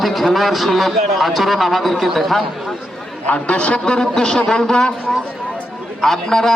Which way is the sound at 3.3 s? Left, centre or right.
Left.